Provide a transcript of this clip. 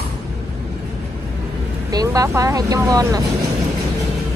Điện 3 pha 200V nè.